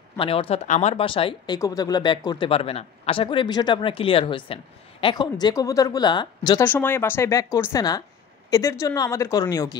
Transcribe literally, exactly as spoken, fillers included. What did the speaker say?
মানে অর্থাৎ আমার বাসায় এই কবুতরগুলো ব্যাক করতে পারবে না। আশা করি এই বিষয়টা আপনারা ক্লিয়ার হয়েছেন। এখন যে কবুতরগুলা যথাসময়ে বাসায় ব্যাক করছে না, এদের জন্য আমাদের করণীয় কি?